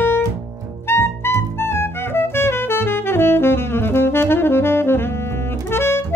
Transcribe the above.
(no speech)